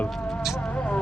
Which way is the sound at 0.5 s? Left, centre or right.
Left.